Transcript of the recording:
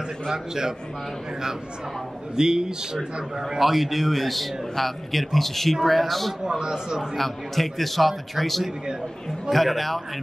So these, all you do is get a piece of sheet brass, take this off and trace it, cut it out, and